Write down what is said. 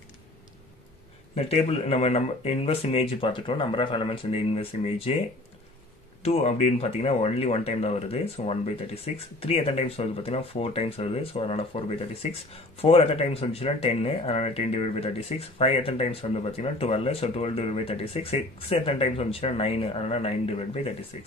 இந்த டேபிள் நம்ம inverse image பார்த்துட்டோம். Number of elements இந்த இன்வெர்ஸ் இமேஜ் 2 அப்படின்னு பார்த்தீங்கன்னா only one time தான் வருது. ஸோ 1/36. 3 எத்தனை டைம்ஸ் வருது பார்த்தீங்கன்னா 4 டைம்ஸ் வருது. ஸோ அதனால் 4/36. 4 எத்தனை டைம்ஸ் வந்துச்சுன்னா 10, அதனால் 10 divide by 36. 5 எத்தனை டைம்ஸ் வந்து பார்த்தீங்கன்னா 12. So 12 divide by 36. 6 எத்தனை டைம்ஸ் வந்துச்சுன்னா 9, அதனால் 9 divide by 36.